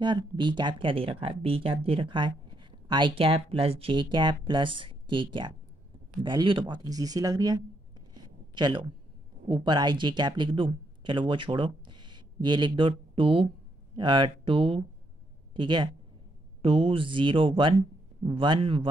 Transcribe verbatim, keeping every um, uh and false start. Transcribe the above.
यार B cap क्या दे रखा है, बी कैप दे रखा है i cap plus j cap plus k cap. Value तो बहुत ईजी सी लग रही है। चलो ऊपर आई जे कैप लिख दूँ, चलो वो छोड़ो, ये लिख दो टू टू, ठीक है, two zero one one.